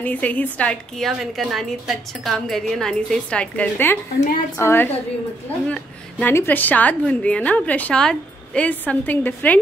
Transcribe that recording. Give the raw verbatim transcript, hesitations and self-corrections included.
नानी से ही स्टार्ट किया। मैंने कहा नानी इतना अच्छा काम कर रही है, नानी से ही स्टार्ट करते हैं। और मैं अच्छा और नहीं कर रही हूँ, मतलब नानी प्रसाद भुन रही है ना, प्रसाद is something different.